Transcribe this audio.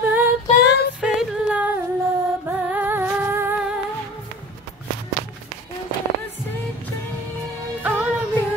The perfect lullaby. All of